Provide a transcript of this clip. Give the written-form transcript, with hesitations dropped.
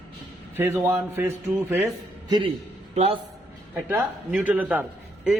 Phase 1, phase 2, phase 3 plus একটা নিউট্রালের তার। এই।